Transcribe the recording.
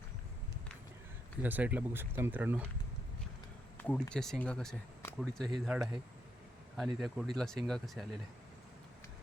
या साईडला बघू शकता मित्रांनो, कोडीच्या शेंगा कशा आहे. कोडीचं हे झाड आहे आणि त्या कोडीला शेंगा कशा आलेल्या आहे.